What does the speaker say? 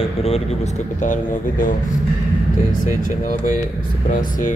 Kurio irgi bus kapitalinio video, tai jisai čia nelabai supras.